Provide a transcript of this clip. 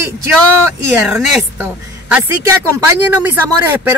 Yo y Ernesto. Así que acompáñenos, mis amores, espero.